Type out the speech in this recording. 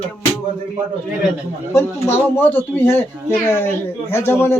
पण मामा महत्व तुम्ही ह्या जमान्यात.